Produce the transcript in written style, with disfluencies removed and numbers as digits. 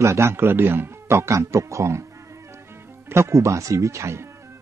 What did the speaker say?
กระด้างกระเดื่องต่อการปกครอง พระครูบาศรีวิชัย